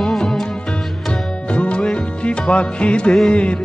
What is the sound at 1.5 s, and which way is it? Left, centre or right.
Music, left.